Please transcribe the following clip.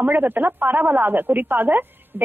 தமிழகத்துல பரவலாக குறிப்பாக